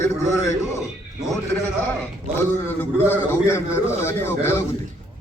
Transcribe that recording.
గుడివాడ నోరు తిరగక వాళ్ళు నన్ను గుడివాడ రౌడీ అంటున్నారు అని ఒక డైలాగ్ ఉంది.